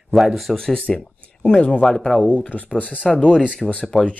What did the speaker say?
Vai do seu sistema. O mesmo vale para outros processadores que você pode